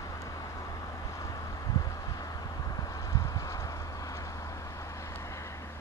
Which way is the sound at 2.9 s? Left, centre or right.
Left.